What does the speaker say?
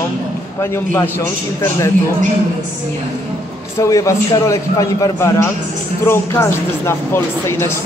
Panią Basią z internetu. Całuję Was Karolek i pani Barbara, którą każdy zna w Polsce i na świecie.